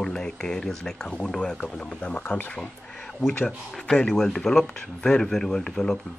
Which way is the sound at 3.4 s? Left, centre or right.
Centre.